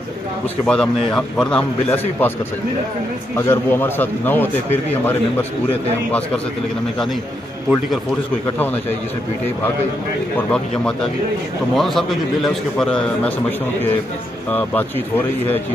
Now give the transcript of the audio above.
उसके बाद हमने, वरना हम बिल ऐसे भी पास कर सकते हैं, अगर वो हमारे साथ न होते फिर भी हमारे मेंबर्स पूरे थे, हम पास कर सकते, लेकिन हमने कहा नहीं, पॉलिटिकल फोर्सेस को इकट्ठा होना चाहिए, जिसमें PTI भाग गई और बाकी जमात आ गई। तो मौलाना साहब का जो बिल है उसके ऊपर मैं समझता हूँ कि बातचीत हो रही है।